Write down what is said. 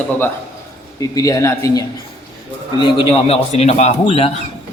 Baba. Pipilian natin yan. Piliin ko dyan mamaya kung sino yung nakahula.